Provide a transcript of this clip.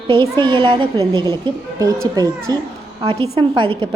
பேச இயலாத குழந்தைகளுக்கு பேச்சு பயிற்சி, ஆட்டிசம் பாதிக்கப்பட்ட.